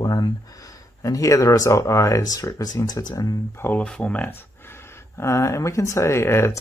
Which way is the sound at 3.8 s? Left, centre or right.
Centre.